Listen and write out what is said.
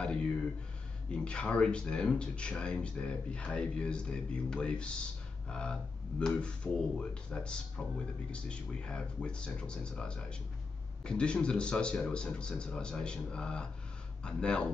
How do you encourage them to change their behaviours, their beliefs, move forward? That's probably the biggest issue we have with central sensitisation. Conditions that are associated with central sensitisation are now